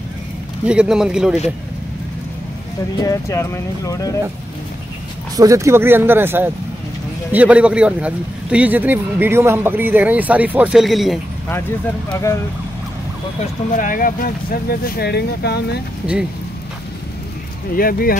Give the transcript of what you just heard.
ये कितने मंथ की लोडेड है? सर ये 4 महीने की लोडेड है। सोजत की बकरी अंदर है शायद। ये बड़ी बकरी और दिखा दी। तो ये जितनी वीडियो में हम बकरी देख रहे हैं ये सारी फॉर सेल के लिए हैं। हाँ जी सर, अगर कोई कस्टमर आएगा अपना सर, वैसे ट्रेडिंग का काम है जी। ये भी।